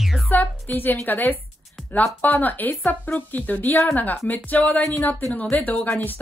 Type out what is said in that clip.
What's up? DJ ミカです。ラッパーの ASAP ロッキーとリアーナがめっちゃ話題になってるので、動画にした。